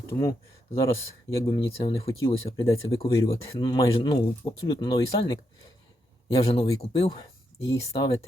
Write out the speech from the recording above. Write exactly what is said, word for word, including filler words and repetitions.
Тому зараз, як би мені це не хотілося, прийдеться виковирювати майже, ну, абсолютно новий сальник. Я вже новий купив і ставити.